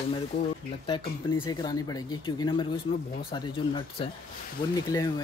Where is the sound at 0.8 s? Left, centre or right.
Centre.